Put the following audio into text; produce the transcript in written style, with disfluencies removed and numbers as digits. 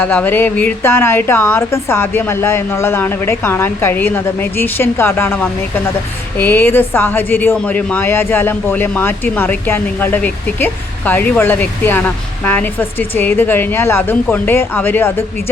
അത് അവരെ വീഴ്ത്താനായിട്ട് ആർക്കും സാധ്യമല്ല എന്നുള്ളതാണ് ഇവിടെ കാണാൻ കഴിയുന്നത്. മെജീഷ്യൻ കാർഡാണ് വന്നേക്കുന്നത്. ഏത് സാഹചര്യവും ഒരു മായാജാലം പോലെ മാറ്റിമറിക്കാൻ നിങ്ങളുടെ വ്യക്തിക്ക് കഴിവുള്ള വ്യക്തിയാണ്. മാനിഫെസ്റ്റ് ചെയ്ത് കഴിഞ്ഞാൽ അതും കൊണ്ട് അവർ അത്.